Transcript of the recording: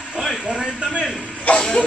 Hoy, 40 mil.